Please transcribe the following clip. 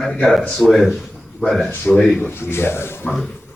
Got a swear, you got swear you.